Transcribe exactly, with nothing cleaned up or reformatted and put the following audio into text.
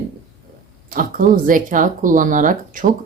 Akıl, zeka kullanarak çok.